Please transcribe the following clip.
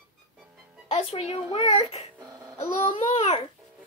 As for your work, a little more.